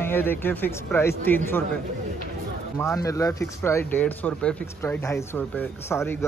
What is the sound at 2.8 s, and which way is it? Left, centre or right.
Speech, centre.